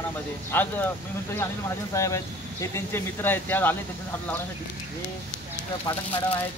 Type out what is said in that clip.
मध्ये आज मी म्हणतो हे अनिल महाजन साहेब आहेत, हे त्यांचे मित्र आहेत, ते आज आले त्यांच्या झाड लावण्यासाठी. हे पाठक मॅडम आहेत.